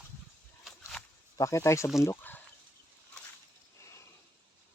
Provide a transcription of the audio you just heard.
Paakyat tayo sa bundok.